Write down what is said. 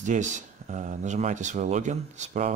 Здесь нажимаете свой логин справа.